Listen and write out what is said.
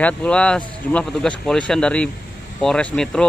Lihat pula sejumlah petugas kepolisian dari Polres Metro.